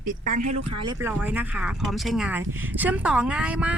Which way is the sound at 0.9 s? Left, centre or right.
Centre.